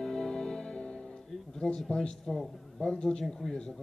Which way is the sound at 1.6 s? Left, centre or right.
Centre.